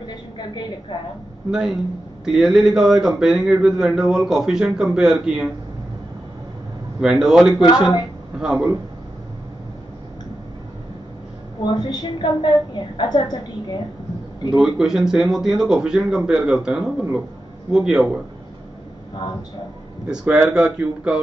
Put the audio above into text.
करके ही लिखा है। नहीं, क्लियरली लिखा हुआ है comparing it with van der Waals coefficient compare किए हैं, van der Waals equation. हाँ बोलो। कोएफिशिएंट कंपेयर किए हैं, अच्छा ठीक है। दो इक्वेशन सेम होती हैं तो कोएफिशिएंट कंपेयर करते हैं ना अपन लोग, वो किया हुआ है। हाँ, अच्छा। स्क्वायर का, क्यूब का।